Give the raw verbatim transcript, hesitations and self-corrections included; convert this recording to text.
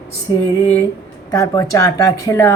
সেরে তারপর চাটা খেলাম।